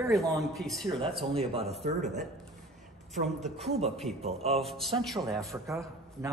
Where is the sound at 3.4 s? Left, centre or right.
Centre.